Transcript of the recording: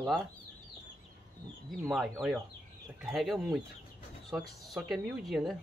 Lá demais, olha, ó. Carrega muito. Só que é miudinha, né?